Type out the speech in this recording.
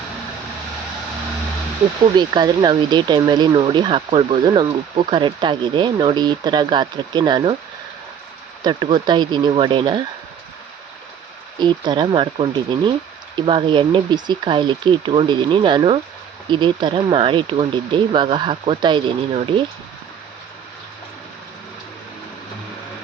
ಉಪ್ಪು ಬೇಕಾದರೆ ನಾವು ಇದೇ ಟೈಮಲ್ಲಿ ನೋಡಿ ಹಾಕ್ಕೊಳ್ಬೋದು. ನಂಗೆ ಉಪ್ಪು ಕರೆಕ್ಟಾಗಿದೆ ನೋಡಿ. ಈ ಥರ ಗಾತ್ರಕ್ಕೆ ನಾನು ತಟ್ಕೋತಾ ಇದ್ದೀನಿ ವಡೆನ. ಈ ಥರ ಮಾಡ್ಕೊಂಡಿದ್ದೀನಿ. ಇವಾಗ ಎಣ್ಣೆ ಬಿಸಿ ಕಾಯಲಿಕ್ಕೆ ಇಟ್ಕೊಂಡಿದ್ದೀನಿ. ನಾನು ಇದೇ ಥರ ಮಾಡಿ ಇಟ್ಕೊಂಡಿದ್ದೆ. ಇವಾಗ ಹಾಕೋತಾ ಇದ್ದೀನಿ ನೋಡಿ.